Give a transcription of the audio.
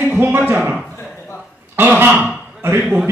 खो मत जाना। और हाँ, अरे वो।